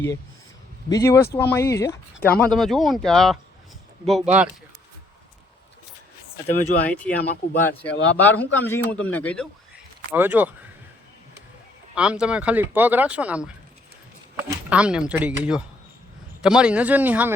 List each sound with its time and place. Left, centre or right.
0.9 s a man's voice: centre
6.9 s speech: centre
7.2 s speech: left
8.2 s a man's voice: centre
10.1 s speech: centre
11.9 s speech: centre